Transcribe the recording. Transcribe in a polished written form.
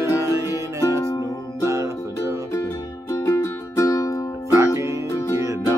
I ain't asked nobody for nothing. If I can't get